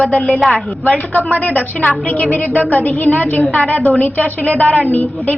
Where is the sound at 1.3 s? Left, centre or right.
Left.